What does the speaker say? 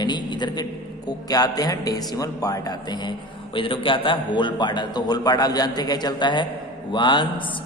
यानी इधर के को क्या आते हैं, डेसिमल पार्ट आते हैं, और इधर को क्या आता है, होल पार्ट आता है। तो होल पार्ट आप जानते हैं क्या चलता है, वंस,